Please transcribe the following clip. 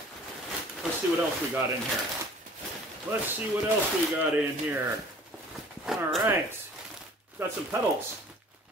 Let's see what else we got in here. Let's see what else we got in here. All right. Got some pedals.